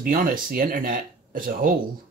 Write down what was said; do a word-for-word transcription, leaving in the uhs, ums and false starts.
To be honest, the internet as a whole.